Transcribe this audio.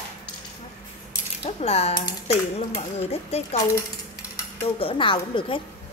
Rất là tiện luôn, mọi người thích cái câu cỡ nào cũng được hết.